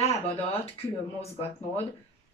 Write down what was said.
Lábadat külön mozgatnod.